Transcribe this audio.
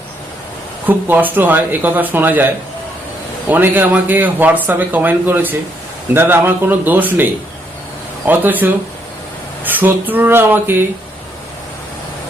খুব কষ্ট হয় এ কথা শোনা যায়। অনেকে আমাকে হোয়াটসঅ্যাপে কমেন্ট করেছে, দাদা আমার কোনো দোষ নেই, অথচ শত্রুরা আমাকে।